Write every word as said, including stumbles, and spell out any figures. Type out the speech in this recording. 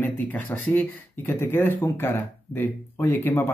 Meméticas así y que te quedes con cara de, oye, ¿qué me ha pasado?